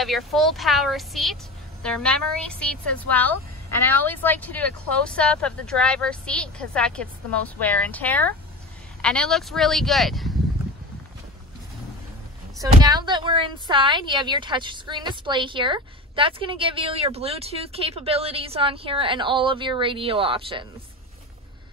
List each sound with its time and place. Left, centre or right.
0.0 s speech: centre
12.5 s a woman's voice: centre